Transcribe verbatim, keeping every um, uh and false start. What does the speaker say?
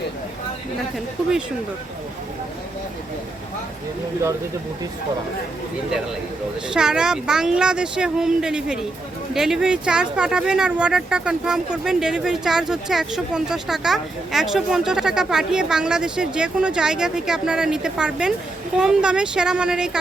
দেখেন, খুবই সুন্দর। জর্জেটে বুটিস করা। সারা বাংলাদেশে home delivery. Delivery charge পাঠাবেন আর অর্ডারটা কনফার্ম করবেন। ডেলিভারি চার্জ হচ্ছে একশো পঞ্চাশ টাকা। একশো পঞ্চাশ টাকা পাঠিয়ে বাংলাদেশের যে কোনো জায়গা থেকে আপনারা নিতে পারবেন কম দামে সেরা মানের এই।